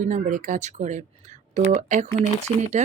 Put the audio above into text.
নাম্বারে কাজ করে। তো এখন এই চিনিটা।